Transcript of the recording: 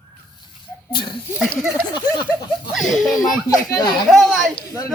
ভাই।